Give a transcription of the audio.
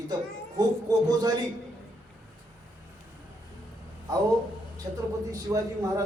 इथं खूप कोको झाली. अहो, छत्रपती शिवाजी महाराज.